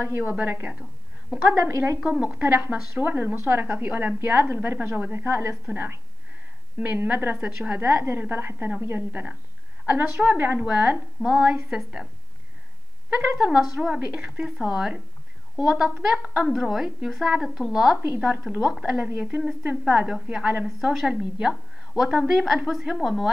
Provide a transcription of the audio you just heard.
وبركاته. مقدم إليكم مقترح مشروع للمشاركة في أولمبياد البرمجة والذكاء الاصطناعي من مدرسة شهداء دير البلح الثانوية للبنات. المشروع بعنوان My System. فكرة المشروع باختصار هو تطبيق أندرويد يساعد الطلاب في إدارة الوقت الذي يتم استنفاذه في عالم ال social media وتنظيم أنفسهم.